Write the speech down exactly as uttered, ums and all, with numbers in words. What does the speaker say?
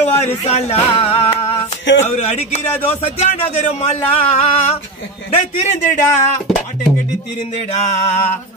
சாலா அவரு அடிக்கிறதோ சத்யா நகரம் மல்லா. டேய் திருந்துடா, ஆட்டை கட்டி திருந்துடா.